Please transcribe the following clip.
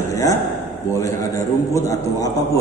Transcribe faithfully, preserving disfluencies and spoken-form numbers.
Ya, boleh ada rumput atau apapun.